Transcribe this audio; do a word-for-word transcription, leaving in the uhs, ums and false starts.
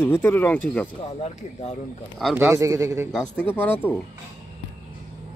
ভিতরের রং ঠিক আছে। কালার কি দারুণ কালার। আর গাছ দেখি দেখি দেখি গাছ থেকে পারা তো।